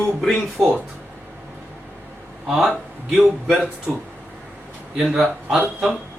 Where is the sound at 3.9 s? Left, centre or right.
Centre.